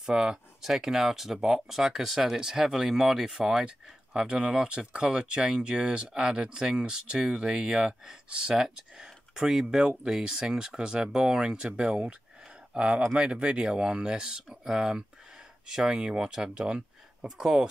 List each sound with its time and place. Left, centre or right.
0.0 s speech: right
0.6 s speech: centre
8.5 s speech: centre
16.5 s speech: right